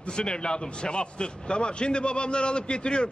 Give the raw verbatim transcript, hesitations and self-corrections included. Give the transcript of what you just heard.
Haklısın evladım, sevaptır. Tamam, şimdi babamdan alıp getiriyorum.